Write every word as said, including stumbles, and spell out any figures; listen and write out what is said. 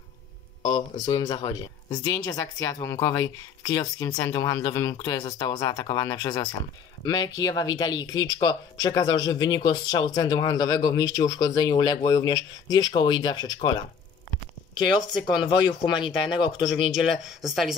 O złym zachodzie. Zdjęcia z akcji ratunkowej w kijowskim centrum handlowym, które zostało zaatakowane przez Rosjan. Mer Kijowa Witalij Kliczko przekazał, że w wyniku ostrzału centrum handlowego w mieście uszkodzeniu uległo również dwie szkoły i dwa przedszkola. Kierowcy konwoju humanitarnego, którzy w niedzielę zostali